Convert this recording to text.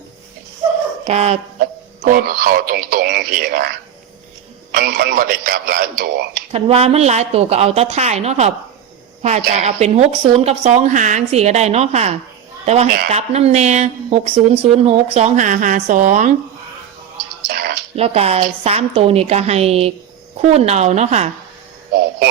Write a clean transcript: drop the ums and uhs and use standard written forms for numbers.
ก็ กด เข้าตรงๆ ทีนะ มันบ่ได้กลับหลายตัว คันว่ามันหลายตัวก็เอาแต่ท้ายเนาะค่ะ พระอาจารย์ เอาเป็น 60 กับ 25 จั่งซี้ก็ได้เนาะค่ะ แต่ว่าให้กลับนำแน่ 60 06 25 52 จ้า แล้วก็สามตัวนี่ก็ให้คูณเอาเนาะค่ะ โอ้ คู